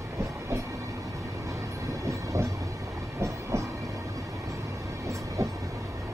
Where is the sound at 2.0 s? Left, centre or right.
Right.